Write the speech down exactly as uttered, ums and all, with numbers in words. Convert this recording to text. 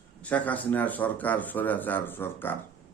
শেখ হাসিনার সরকার স্বৈরাচার সরকার।